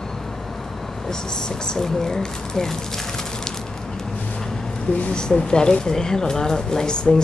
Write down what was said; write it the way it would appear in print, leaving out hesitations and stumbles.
This is 6 in here. Yeah. These are synthetic, and they have a lot of nice things.